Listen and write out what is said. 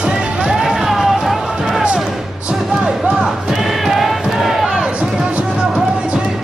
时代吧，爱情人生的回忆。